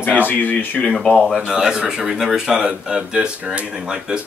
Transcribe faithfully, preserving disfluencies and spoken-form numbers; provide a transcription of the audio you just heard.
Be as easy as shooting a ball, that's for sure. No, that's for sure. We've never shot a, a disc or anything like this.